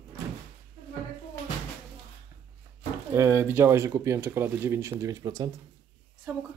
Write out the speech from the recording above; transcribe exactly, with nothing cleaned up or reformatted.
E, widziałaś, że kupiłem czekoladę dziewięćdziesiąt dziewięć procent? Samo.